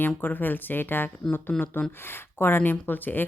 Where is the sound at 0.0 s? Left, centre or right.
Left.